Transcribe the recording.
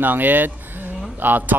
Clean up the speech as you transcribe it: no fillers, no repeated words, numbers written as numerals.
On it, talk.